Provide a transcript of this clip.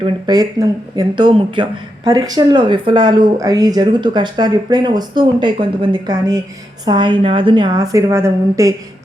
ప్రయత్నం ఎంతో ముఖ్యం. పరీక్షల్లో విఫలాలు అవి జరుగుతూ కష్టాలు ఎప్పుడైనా వస్తూ ఉంటాయి కొంతమంది. కానీ సాయినాథుని ఆశీర్వాదం ఉంటే.